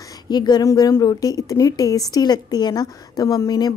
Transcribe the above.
ये गरम गरम रोटी इतनी टेस्टी लगती है ना, तो मम्मी ने।